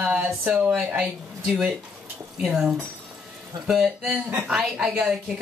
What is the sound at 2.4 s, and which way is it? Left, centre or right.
A woman's voice, centre.